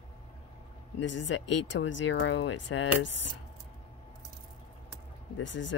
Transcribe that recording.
This is a 8 to 0, it says. This is